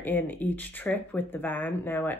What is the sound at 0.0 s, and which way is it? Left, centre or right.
Speech, centre.